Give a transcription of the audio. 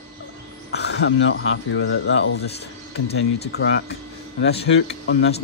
I'm not happy with it. That'll just continue to crack. And this hook on this